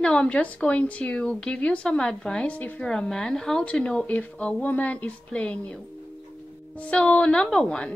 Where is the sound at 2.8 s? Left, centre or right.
Centre.